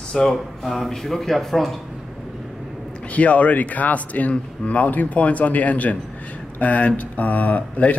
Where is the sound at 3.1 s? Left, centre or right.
Left.